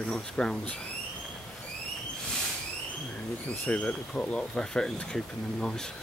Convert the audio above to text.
Nice grounds. And you can see that they put a lot of effort into keeping them nice.